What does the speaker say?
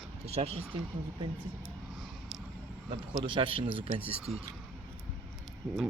То шершень стоїть на зупинці? Да, походу, шершень на зупинці стоїть.